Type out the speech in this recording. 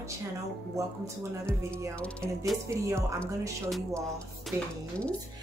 Channel. Welcome to another video. And in this video, I'm going to show you all things.